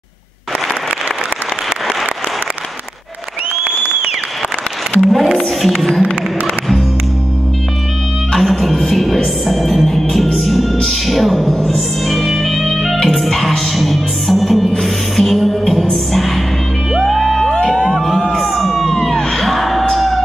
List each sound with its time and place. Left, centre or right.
5.0 s music: centre
5.6 s speech: centre
8.4 s music: centre
17.5 s music: centre
17.9 s crowd: centre
18.4 s music: centre